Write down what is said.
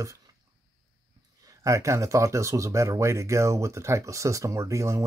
I kind of thought this was a better way to go with the type of system we're dealing with.